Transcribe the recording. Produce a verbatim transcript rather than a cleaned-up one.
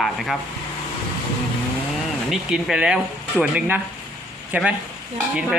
นะครับ อืมนี่กินไปแล้วส่วนหนึ่งนะ ใช่ไหมกินไป